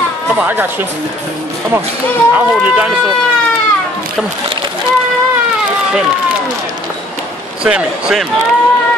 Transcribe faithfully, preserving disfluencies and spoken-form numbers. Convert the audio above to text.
Come on, I got you. Come on. I'll hold your dinosaur. Come on. Sammy. Sammy, Sammy.